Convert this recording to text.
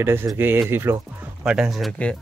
இருக்குது, AC flow buttons இருக்குது.